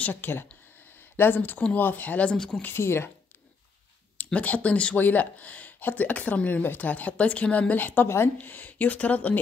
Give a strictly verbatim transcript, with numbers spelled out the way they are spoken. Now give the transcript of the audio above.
مشكلة، لازم تكون واضحة، لازم تكون كثيرة، ما تحطين شوي، لا حطي أكثر من المعتاد. حطيت كمان ملح، طبعا يفترض أني.